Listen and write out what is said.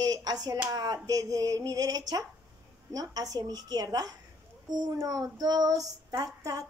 Desde mi derecha, ¿no? Hacia mi izquierda. 1, 2, ta, ta,